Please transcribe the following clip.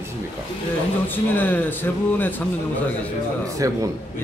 있습니까? 예, 현재 호치민에 세 분의 참전용사가 계십니다. 세 분.